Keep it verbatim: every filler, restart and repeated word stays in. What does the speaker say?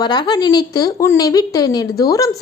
தவறாக நினைத்து உன்னை விட்டு தூரம்.